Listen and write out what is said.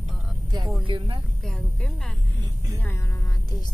Peaaegu 10. Peaaegu 10. Mina joon oma teist.